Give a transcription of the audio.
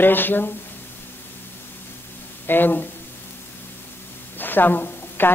And some kind.